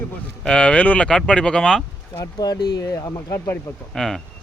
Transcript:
வேலூரில் காட்பாடி பக்கமா? காட்பாடி, ஆமாம், காட்பாடி பக்கம். ஆ.